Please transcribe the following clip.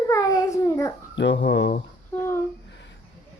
పడేసిండు. ఓహో.